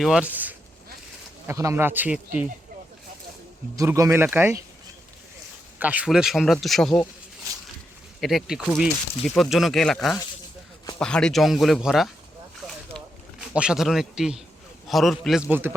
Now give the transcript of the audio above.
Viewers, এখন আমরা আছি একটি দুর্গম এলাকায়, কাশফুলের সাম্রাজ্য সহ। এটা একটি খুবই বিপজ্জনক এলাকা, পাহাড়ি জঙ্গলে ভরা, অসাধারণ একটি হরর প্লেস বলতে পারি।